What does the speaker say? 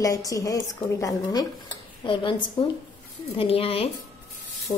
इलायची है, इसको भी डालना है। और 1 स्पून धनिया है।